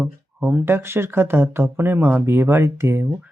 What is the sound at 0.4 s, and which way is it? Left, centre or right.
Speech, right.